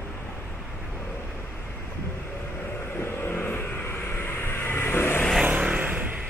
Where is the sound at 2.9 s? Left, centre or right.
Left.